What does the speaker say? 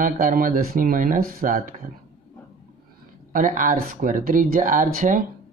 ગુણાકારમાં 10ની -7 ઘાત અને આર સ્ક્વેર, ત્રિજ્યા આર છે.